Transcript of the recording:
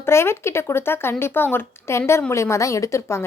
Private கிட்ட கொடுத்தா கண்டிப்பாக அவங்க டெண்டர் மூலியமாக தான் எடுத்திருப்பாங்க.